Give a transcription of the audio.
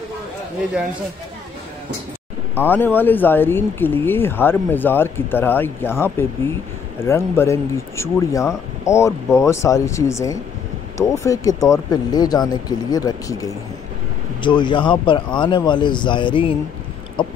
ये जेंट्स हैं। आने वाले ज़ायरीन के लिए हर मज़ार की तरह यहाँ पे भी रंग बिरंगी चूड़ियाँ और बहुत सारी चीज़ें तोहफ़े के तौर पे ले जाने के लिए रखी गई हैं, जो यहाँ पर आने वाले ज़ायरीन।